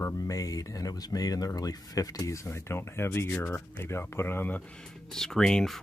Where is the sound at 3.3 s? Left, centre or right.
Centre.